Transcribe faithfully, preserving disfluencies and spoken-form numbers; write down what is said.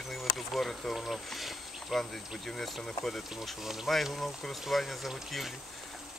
Медобори, то воно в план десь будівництва не входить, тому що воно не має головного користування заготівлі.